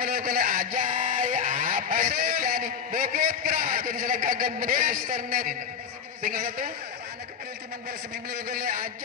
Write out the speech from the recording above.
Oleh Ajay, apa yang terjadi? Bukit Keras. Jadi sudah gagal bentuk Mr. Net. Tinggal satu. Sana kembali timang bola sebelum oleh Ajay.